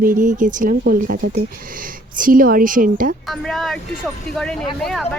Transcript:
বেরিয়ে গেছিলাম কলকাতাতে, ছিল অডিশনটা। আমরা একটু শক্তিগড়ে নেমে আবার।